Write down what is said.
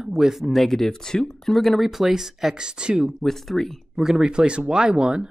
with negative 2, and we're going to replace x2 with 3. We're going to replace y1